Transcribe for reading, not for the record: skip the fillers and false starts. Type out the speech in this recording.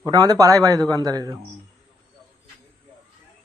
ওটা আমাদের পাড়ায় বাড়ি দোকানদারেরও।